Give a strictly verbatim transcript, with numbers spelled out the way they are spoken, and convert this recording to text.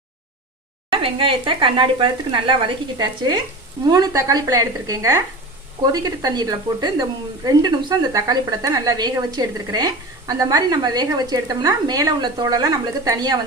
வெங்காயத்தை கண்ணாடி பதத்துக்கு நல்லா வதக்கிக்கிட்டாச்சு. மூணு தக்காளி பழம் எடுத்திருக்கேங்க. கொதிக்கிற தண்ணீரில் போட்டு இந்த ரெண்டு நிமிஷம் அந்த தக்காளி பழத்தை நல்லா வேக வச்சு எடுத்துருக்கிறேன். அந்த மாதிரி நம்ம வேக வச்சு எடுத்தோம்னா மேலே உள்ள தோலெல்லாம் நம்மளுக்கு தனியாக வந்து.